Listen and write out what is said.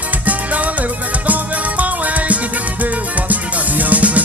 Cavaleiro pega a dama pela mão, é aí que a gente vê o passo do gavião.